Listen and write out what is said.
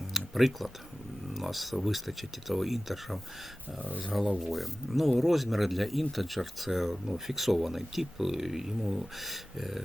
Приклад. У нас вистачить того integer з головою. Ну, розміри для integer — це, ну, фіксований тип, йому.